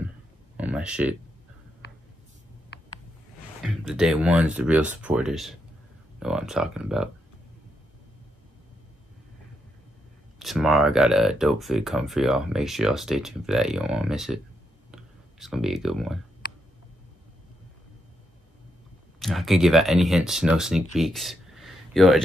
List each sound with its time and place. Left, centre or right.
0.6 s a sound: centre
2.7 s a sound: left
3.6 s speech: centre
10.4 s speech: centre
14.9 s clicking: centre
19.1 s speech: centre